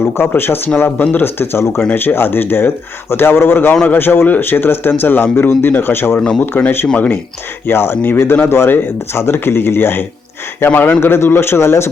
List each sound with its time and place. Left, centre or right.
0.0 s a man's voice: left
6.9 s speech: left
7.7 s a man's voice: left